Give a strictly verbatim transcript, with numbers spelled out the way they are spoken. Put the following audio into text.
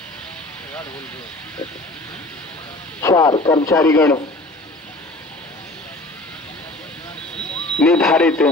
चार कर्मचारीगण निर्धारित।